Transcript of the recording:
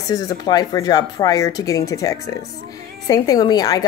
Sisters applied for a job prior to getting to Texas. Same thing with me.